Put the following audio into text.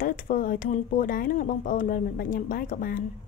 ទៅធ្វើឲ្យធ្ងន់ពោះដែរហ្នឹងបងប្អូន បើមិនបាច់ញ៉ាំបាយក៏បាន។